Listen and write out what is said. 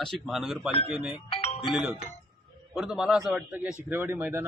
नाशिक महानगरपालिकेने दिलेले होते. परंतु मला असं वाटतं की या शिखरेवाडी मैदान.